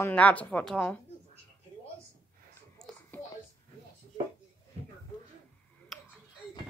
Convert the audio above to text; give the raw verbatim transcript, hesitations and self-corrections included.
And that's a foot tall.